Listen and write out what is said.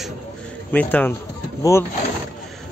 Metan bor.